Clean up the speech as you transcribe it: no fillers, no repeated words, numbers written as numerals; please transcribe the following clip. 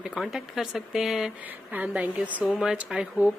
पे कांटेक्ट कर सकते हैं। And thank you so much. I hope.